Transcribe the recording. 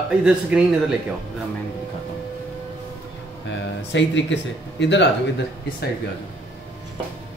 इधर स्क्रीन इधर लेके आओ, ज़रा मैं इनको दिखाता हूँ सही तरीके से। इधर आ जाओ, इधर इस साइड पे आ जाओ।